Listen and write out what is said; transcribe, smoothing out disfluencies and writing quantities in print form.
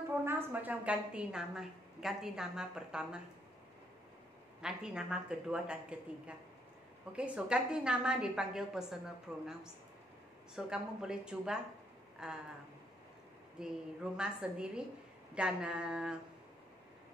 Pronouns macam ganti nama, ganti nama pertama, ganti nama kedua dan ketiga. Okay, so ganti nama dipanggil personal pronouns. So kamu boleh cuba di rumah sendiri dan.